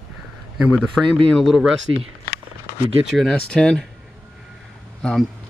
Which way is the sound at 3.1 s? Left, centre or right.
Centre.